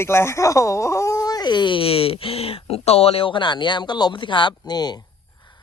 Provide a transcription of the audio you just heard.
อีกแล้วโอ้ย มันโตเร็วขนาดนี้มันก็ล้มสิครับ นี่